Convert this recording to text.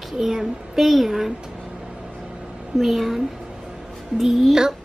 And fan. Man. D. Oh.